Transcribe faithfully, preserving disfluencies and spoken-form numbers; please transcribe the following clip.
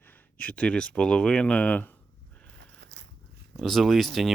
чотири з половиною. Залистяні.